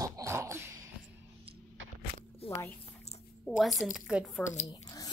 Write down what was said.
Life wasn't good for me.